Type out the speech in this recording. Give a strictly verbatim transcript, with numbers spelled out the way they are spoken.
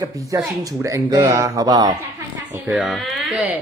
个比较清楚的 angle 啊，好不好？大家看一下先。 OK 啊。对。